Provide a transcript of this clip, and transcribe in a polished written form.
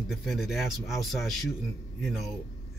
Defender. They have some outside shooting, you know.